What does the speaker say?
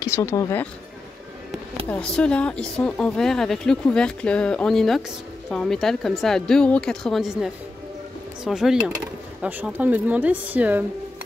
Qui sont en verre. Alors ceux-là, ils sont en verre avec le couvercle en inox, enfin en métal comme ça, à 2,99 €. Ils sont jolis, hein. Alors je suis en train de me demander si